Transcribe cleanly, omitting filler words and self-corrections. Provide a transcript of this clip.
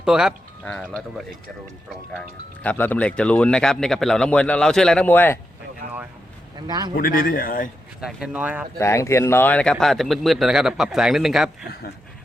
ตัวครับ ร้อยตำรวจเอกจรูนตรงกลางครับ ครับเราตำรวจจรูนนะครับนี่ก็เป็นเหล่านักมวยเราชื่ออะไรนักมวย พูดดีๆที่ไอ้ แสงเทียนน้อยครับ แสงเทียนน้อยนะครับภาพจะมืดๆหน่อยนะครับแต่ปรับแสงนิดนึงครับ